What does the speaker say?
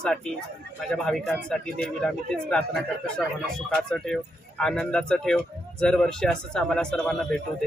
साठी, माझ्या भाविकांसाठी देवीला मी तेच प्रार्थना करते, सर्वांना सुखाचं ठेव, आनंदाचं ठेव. दरवर्षी असंच आम्हाला सर्वांना भेटू दे.